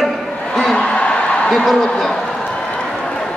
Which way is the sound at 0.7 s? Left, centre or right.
Left.